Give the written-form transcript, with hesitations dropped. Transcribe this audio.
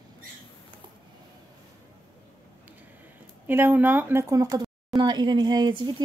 إلى هنا نكون قد وصلنا إلى نهاية فيديو.